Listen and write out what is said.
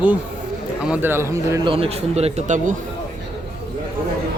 আমাদের আলহামদুলিল্লাহ অনেক সুন্দর একটা তাঁবু।